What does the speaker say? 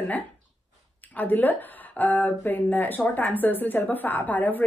തന്നെ അതിൽ പിന്നെ ഷോർട്ട് ആൻസേഴ്സിൽ ചിലപ്പോൾ പാരാഫ്രേസ്.